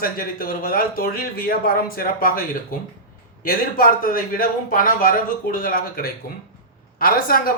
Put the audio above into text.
சஞ்சரித்து வருவதால் தொழில் வியாபாரம் சிறப்பாக இருக்கும். எதிர்பார்த்ததை விடவும் பண வரவு கூடுதலாக கிடைக்கும். அரசாங்க